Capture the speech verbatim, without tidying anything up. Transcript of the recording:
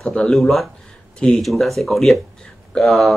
Thật là lưu loát thì chúng ta sẽ có điểm. Uh,